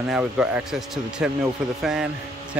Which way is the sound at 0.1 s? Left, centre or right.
Centre.